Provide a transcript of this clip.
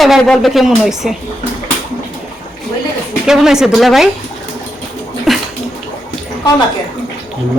ভাই বলবে কেমন হয়েছে, কেমন হয়েছে দুলা ভাই? কও না কে?